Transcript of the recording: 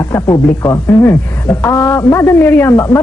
Sa publiko. Madam Miriam,